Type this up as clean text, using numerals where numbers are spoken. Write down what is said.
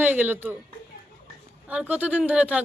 হয়ে গেল তো, আর কতদিন ধরে থাকবো?